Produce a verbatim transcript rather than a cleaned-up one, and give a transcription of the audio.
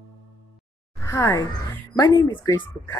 Hi, my name is Grace Bukai.